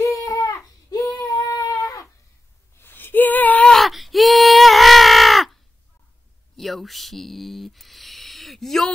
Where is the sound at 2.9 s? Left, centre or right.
Left.